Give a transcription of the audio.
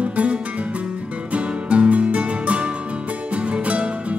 (no speech)